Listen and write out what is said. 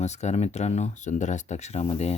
नमस्कार मित्रांनो, सुंदर हस्ताक्षरामध्ये.